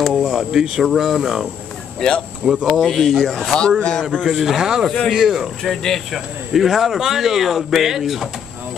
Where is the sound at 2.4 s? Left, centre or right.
Centre.